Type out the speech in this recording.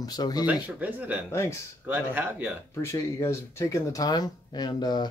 So thanks for visiting. Thanks. Glad to have you. Appreciate you guys taking the time and.